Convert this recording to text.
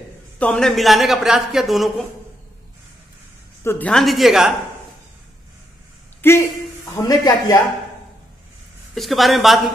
तो हमने मिलाने का प्रयास किया दोनों को। तो ध्यान दीजिएगा कि हमने क्या किया, इसके बारे में